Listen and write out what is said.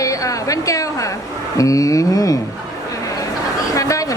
แว่นแก้วค่ะ อืม ทานได้เหมือน